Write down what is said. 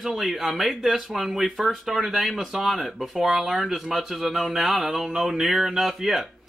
I made this when we first started Amos on it, before I learned as much as I know now, and I don't know near enough yet.